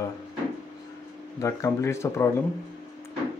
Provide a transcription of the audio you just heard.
That completes the problem.